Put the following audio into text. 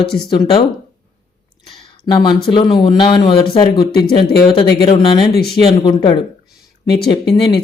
ఆలోచిస్తుంటావు? నా మనసులో నువ్వు ఉన్నావని మొదటిసారి గుర్తించిన దేవత దగ్గర ఉన్నానని రిషి అనుకుంటాడు. మీరు చెప్పిందే.